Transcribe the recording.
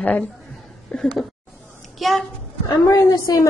Head. Yeah, I'm wearing the same.